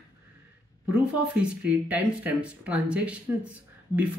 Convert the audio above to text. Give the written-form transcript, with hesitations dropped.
Proof of history timestamps transactions before.